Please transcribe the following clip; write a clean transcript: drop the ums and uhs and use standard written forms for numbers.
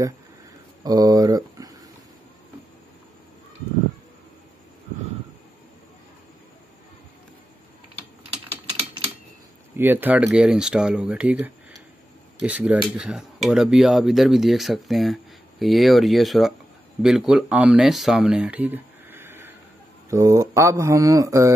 और ये third gear install हो गया, ठीक है, इस गिरारी के साथ। और अभी आप इधर भी देख सकते हैं कि ये और ये सुराख बिल्कुल आमने सामने है, ठीक है। तो अब हम